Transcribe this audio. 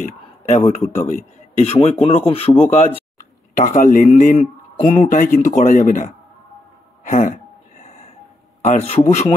Avoid করতে হবে। এই সময় কোনো রকম শুভ কাজ, টাকা লেনদেন কোনোটাই কিন্তু করা যাবে না। হ্যাঁ, আর শুভ সময়।